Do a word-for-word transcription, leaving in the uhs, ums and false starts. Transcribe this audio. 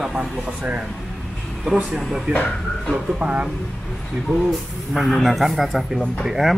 delapan puluh persen. Terus yang bagian blok depan itu menggunakan kaca film tiga M.